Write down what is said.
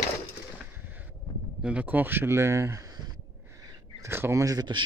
ללקוח של תחרמש ותשאיר.